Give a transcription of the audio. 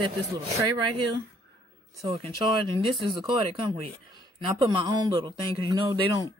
Set this little tray right here so it can charge. And this is the car that come with. And I put my own little thing because you know they don't.